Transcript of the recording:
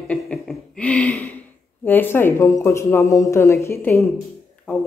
É isso aí, vamos continuar montando aqui. Tem algumas.